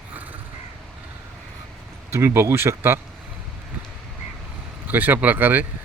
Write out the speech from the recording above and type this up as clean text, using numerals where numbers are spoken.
तुम्ही बघू शकता कशा प्रकारे.